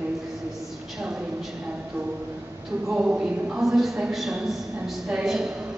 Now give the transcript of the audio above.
Take this challenge and to go in other sections and stay.